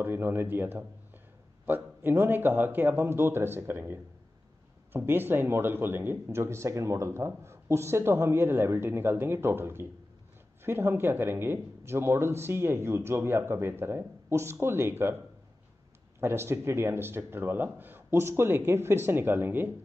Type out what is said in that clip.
इन्होंने दिया था। पर इन्होंने कहा कि अब हम दो तरह से करेंगे। Base line model को लेंगे जो कि सेकंड मॉडल था, उससे तो हम ये रिलायबिलिटी निकाल देंगे टोटल की। फिर हम क्या करेंगे, जो मॉडल सी या यू जो भी आपका बेहतर है उसको लेकर, रेस्ट्रिक्टेड या अनरेस्ट्रिक्टेड वाला, उसको लेके फिर से निकालेंगे।